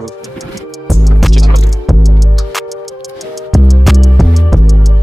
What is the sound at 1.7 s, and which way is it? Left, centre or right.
Music, centre.